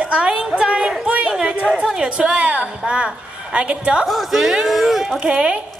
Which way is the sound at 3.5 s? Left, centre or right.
Right.